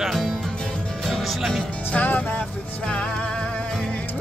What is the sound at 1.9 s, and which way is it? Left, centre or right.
Music, left.